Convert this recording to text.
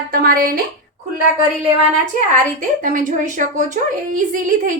તમારે એને ખુલ્લા કરી લેવાના છે. આ રીતે તમે જોઈ શકો છો, એ ઇઝીલી થઈ.